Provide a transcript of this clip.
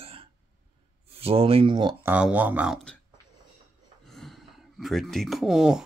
Floating wall mount. Pretty cool.